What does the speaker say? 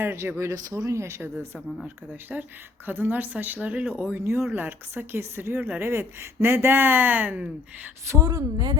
Böyle sorun yaşadığı zaman arkadaşlar, kadınlar saçlarıyla oynuyorlar, kısa kestiriyorlar. Evet, neden? Sorun neden?